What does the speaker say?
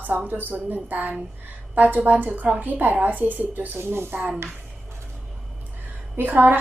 2.01 ตัน ปัจจุบันถือครองที่ 840.01 ตัน วิเคราะห์รา